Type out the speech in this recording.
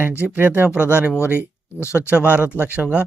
ప్రియతమ ప్రధాని మోడీ స్వచ్ఛ భారత్ లక్ష్యంగా.